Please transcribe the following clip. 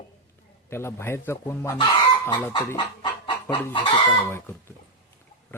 त्याला बाहेरचा कोण माणूस आला तरी पटदिशी तो कारवाई करतोय.